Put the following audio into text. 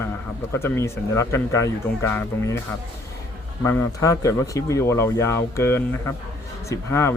ครับแล้วก็จะมีสัญลักษณ์กรรไกรอยู่ตรงกลางตรงนี้นะครับ มันถ้าเกิดว่าคลิปวิดีโอเรายาวเกินนะครับ 15